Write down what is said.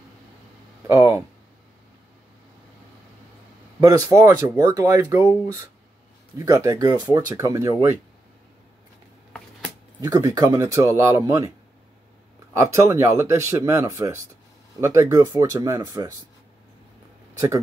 But as far as your work life goes, you got that good fortune coming your way. You could be coming into a lot of money. I'm telling y'all, let that shit manifest. Let that good fortune manifest. Take a